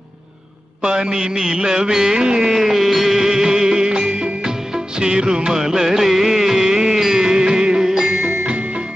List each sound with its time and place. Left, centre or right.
0.8 s music: right
2.6 s music: centre